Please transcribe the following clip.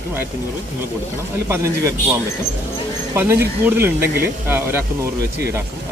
1500 നിങ്ങൾ കൊടുക്കണം. അതിൽ 15 പേർക്ക് പോകാൻ പറ്റും. 15-ൽ കൂടുതലുണ്ടെങ്കിൽ ഒരാൾക്ക് 100 രൂപ വെച്ച് ഈടാക്കും.